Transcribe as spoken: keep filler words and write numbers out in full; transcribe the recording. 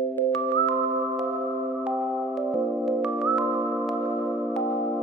(no speech)